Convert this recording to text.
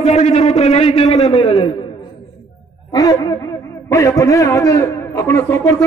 की जरूरत रह जाएगी केवल या नहीं रह जाएगी? अरे भाई अपने आधे अपने 100%